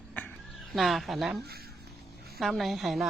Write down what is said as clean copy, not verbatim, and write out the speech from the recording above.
นาค่ะ น้ำในไหนา